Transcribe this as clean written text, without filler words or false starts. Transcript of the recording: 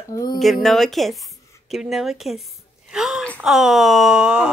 Give Noah a kiss. Give Noah a kiss. Aww.